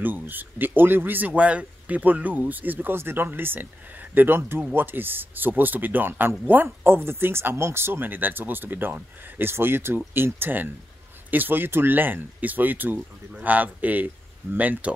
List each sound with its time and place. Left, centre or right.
0.0 s speech: right